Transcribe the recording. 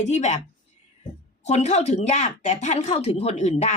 ที่แบบ คนเข้าถึงยาก แต่ท่านเข้าถึงคนอื่นได้